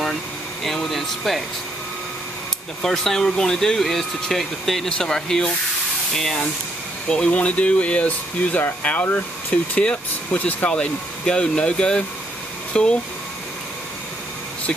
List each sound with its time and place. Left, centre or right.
0.7 s speech: centre
2.8 s speech: centre